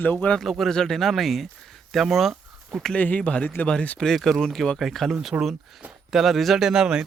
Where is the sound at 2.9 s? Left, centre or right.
Left.